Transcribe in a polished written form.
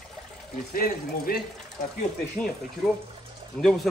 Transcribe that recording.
Crescer, né? Desenvolver. Tá aqui os peixinhos, que tirou. Não deu pra você.